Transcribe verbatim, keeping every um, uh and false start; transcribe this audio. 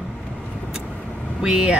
We